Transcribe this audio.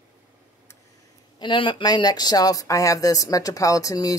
And on my next shelf, I have this Metropolitan